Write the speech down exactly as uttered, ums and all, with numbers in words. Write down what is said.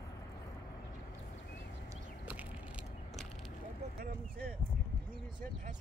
바람새, 유리새 다.